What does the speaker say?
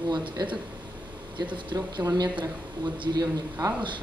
Вот, это где-то в 3 километрах от деревни Калыша.